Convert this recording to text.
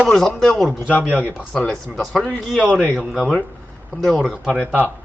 3대0으로 무자비하게 박살냈습니다. 설기현의 경남을 3대0으로 격파를 했다.